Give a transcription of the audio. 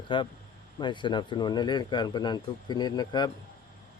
ครับ ไม่สนับสนุนในเรื่องการพนันทุกชนิดนะครับ